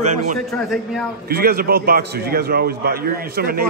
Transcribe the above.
Anyone trying to take me out? Because you guys are both boxers. You guys are always you're some of